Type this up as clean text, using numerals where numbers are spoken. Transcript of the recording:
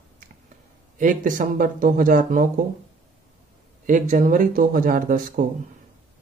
1 दिसंबर 2009 को, 1 जनवरी 2010 को।